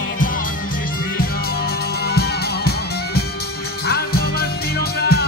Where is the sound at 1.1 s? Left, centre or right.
Left.